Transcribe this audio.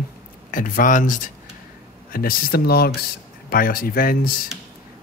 Advanced, under System Logs, BIOS Events.